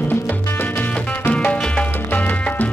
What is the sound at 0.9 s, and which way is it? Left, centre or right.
Music, left.